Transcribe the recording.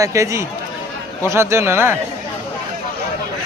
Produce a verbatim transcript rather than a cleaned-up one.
KG পোষার জন্য না?